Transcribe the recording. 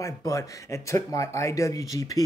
My butt and took my IWGP